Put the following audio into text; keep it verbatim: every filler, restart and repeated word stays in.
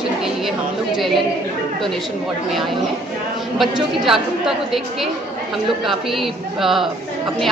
के लिए हम लोग J L N donation ward में आए हैं। बच्चों की जागरूकता को देख के हम लोग काफ़ी अपने।